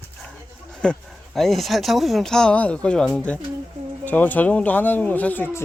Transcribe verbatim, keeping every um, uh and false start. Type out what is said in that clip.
아니, 사, 사고 싶으면 사. 여기까지 왔는데. 음, 근데 저, 저 정도 하나 정도 살 수 있지.